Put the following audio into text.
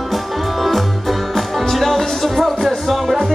But you know, this is a protest song, but I think.